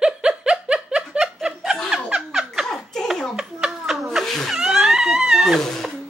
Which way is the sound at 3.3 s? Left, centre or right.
Centre.